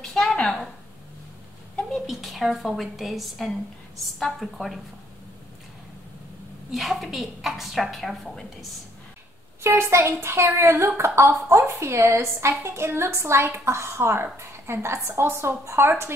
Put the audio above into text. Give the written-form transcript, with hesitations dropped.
Piano. Let me be careful with this and stop recording. You have to be extra careful with this. Here's the interior look of Orpheus. I think it looks like a harp, and that's also partly